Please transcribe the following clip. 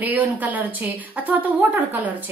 Crayon colour છે અથવા તો વોટર કલર છે.